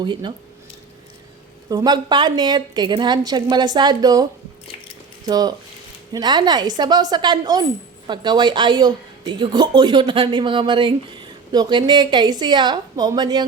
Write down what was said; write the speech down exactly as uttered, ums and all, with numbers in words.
No? So magpanit kay ganahan siyag malasado. So yun ana, isabaw sa kanon pagkaway ayo, di ko uyo na ni mga maring. So kini kay siya mao man iyang.